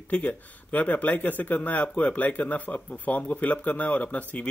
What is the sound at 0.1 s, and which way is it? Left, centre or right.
Speech, left.